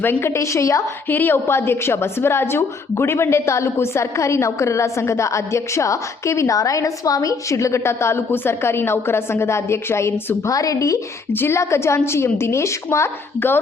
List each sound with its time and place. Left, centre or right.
0.0 s a woman's voice: left
1.0 s a woman's voice: left
11.3 s a woman's voice: left